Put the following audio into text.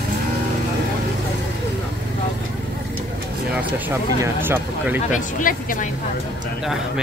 Miroase așa bine, așa păcălită. Avem și clătite mai în față. Da.